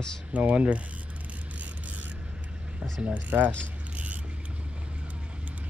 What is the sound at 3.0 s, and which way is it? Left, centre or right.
Speech, right.